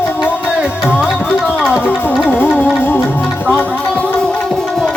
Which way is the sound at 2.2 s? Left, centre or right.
Left.